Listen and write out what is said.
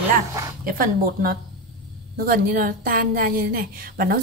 Là cái phần bột nó gần như nó tan ra như thế này và nó.